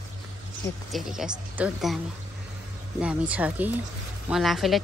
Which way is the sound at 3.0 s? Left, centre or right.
Centre.